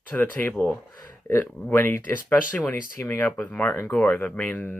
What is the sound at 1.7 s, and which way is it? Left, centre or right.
Speech, left.